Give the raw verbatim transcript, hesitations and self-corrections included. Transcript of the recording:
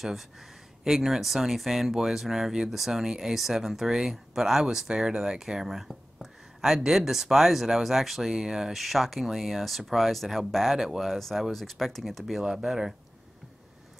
Of ignorant Sony fanboys when I reviewed the Sony A seven three, but I was fair to that camera. I did despise it. I was actually uh, shockingly uh, surprised at how bad it was. I was expecting it to be a lot better.